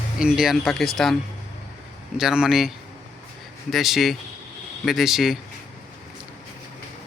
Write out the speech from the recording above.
Indian, Pakistan, Germany, দেশি, বিদেশি।